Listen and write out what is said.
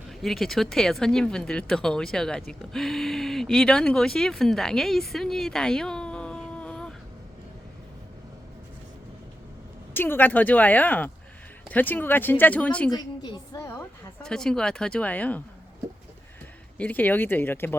이렇게 좋대요. 손님분들도 오셔가지고 이런 곳이 분당에 있습니다요. 친구가 더 좋아요. 저 친구가 진짜 좋은 친구. 게 있어요. 다 서로. 저 친구가 더 좋아요. 이렇게 여기도 이렇게 뭐.